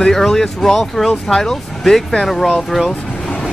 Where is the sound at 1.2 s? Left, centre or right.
Centre.